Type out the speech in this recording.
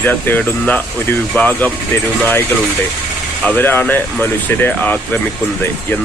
ഇര തേടുന്ന ഒരു വിഭാഗം തെരുവുനായ്ക്കളുണ്ട്. അവരാണ് മനുഷ്യരെ ആക്രമിക്കുന്നത്.